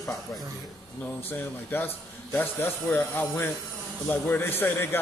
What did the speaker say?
Hop right there. You know what I'm saying? Like that's where I went. Like where they say they got.